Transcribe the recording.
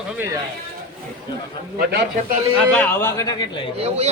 1846. આવા કેટલા?